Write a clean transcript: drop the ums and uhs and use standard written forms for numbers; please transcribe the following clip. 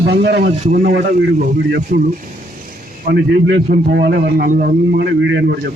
బంగారం అది కొన్నవాట వీడు చెప్తుండు. వాడిని జీపులు వేసుకొని పోవాలి, వాడిని నలుగురు వీడే అని వాడు.